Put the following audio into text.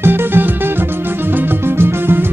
(no speech)